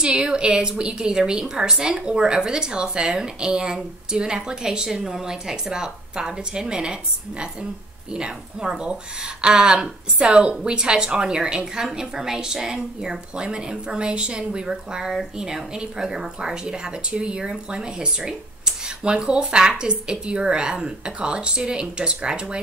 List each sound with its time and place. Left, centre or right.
0.0 s a woman's voice: right